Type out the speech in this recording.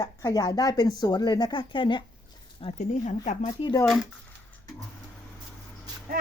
ขยายได้เป็นสวนเลยนะคะ แค่เนี้ย ทีนี้หันกลับมาที่เดิม